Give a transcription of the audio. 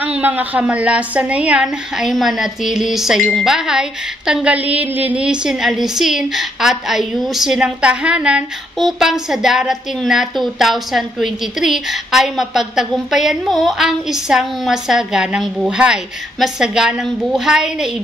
Ang mga kamalasan na yan ay manatili sa iyong bahay, tanggalin, linisin, alisin at ayusin ang tahanan upang sa darating na 2023 ay mapagtagumpayan mo ang isang masaganang buhay. Masaganang buhay na